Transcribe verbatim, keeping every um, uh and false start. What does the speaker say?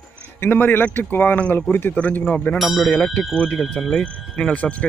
இந்த மாதிரி எலக்ட்ரிக் வாகனங்கள் குறித்து தெரிஞ்சுக்கணும் அப்படின்னா நம்மளுடைய எலக்ட்ரிக் ஊர்திகள் சேனலை நீங்கள் சப்ஸ்கிரைப்.